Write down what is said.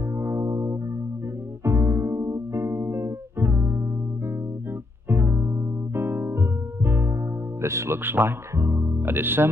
This looks like a December.